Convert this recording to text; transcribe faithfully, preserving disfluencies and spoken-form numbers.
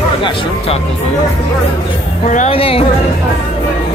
I got shrimp tacos, dude. Where are they?